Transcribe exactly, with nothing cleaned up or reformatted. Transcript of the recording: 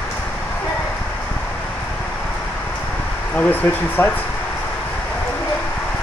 Now we're switching sides.